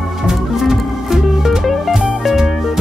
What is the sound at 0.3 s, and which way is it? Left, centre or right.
Music, centre.